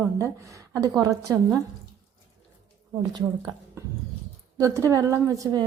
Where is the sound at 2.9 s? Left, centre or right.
Centre.